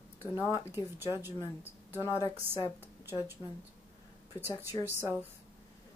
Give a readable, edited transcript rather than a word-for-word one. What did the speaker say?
Do not give judgment. Do not accept judgment. Protect yourself.